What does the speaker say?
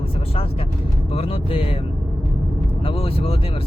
Варшавська, повернути на вулицю Володимирську.